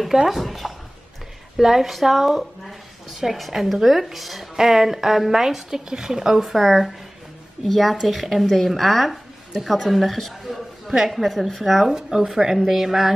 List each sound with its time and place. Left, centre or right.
0.3 s a sound: centre
1.6 s speech: centre
1.9 s speech: centre
6.4 s speech: centre
10.5 s speech: centre
11.9 s speech: centre